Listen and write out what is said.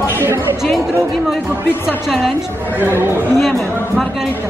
Dzień drugi mojego pizza challenge. Jemy margaritę.